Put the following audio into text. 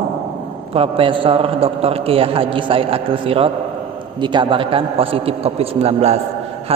Profesor Dr. Kiai Haji Said Aqil Siroj dikabarkan positif COVID-19. Hal